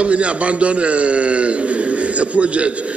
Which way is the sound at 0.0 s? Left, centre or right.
Right.